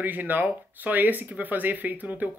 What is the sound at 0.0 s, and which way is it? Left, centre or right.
Speech, right.